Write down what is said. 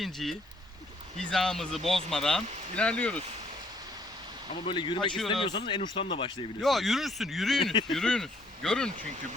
İkinciyi hizamızı bozmadan ilerliyoruz. Ama böyle yürümek Açıyoruz. istemiyorsanız en uçtan da başlayabilirsiniz. Yo, yürürsün, yürüyünüz, yürüyünüz. Görün çünkü.